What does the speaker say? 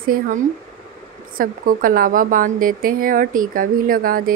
से हम सबको कलावा बांध देते हैं और टीका भी लगा देते।